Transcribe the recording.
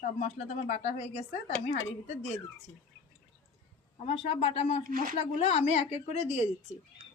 সব মশলা তো আমার বাটা হয়ে গেছে, তাই আমি হাঁড়ির ভিতর দিয়ে দিচ্ছি। আমার সব বাটা মশলাগুলো আমি এক এক করে দিয়ে দিচ্ছি।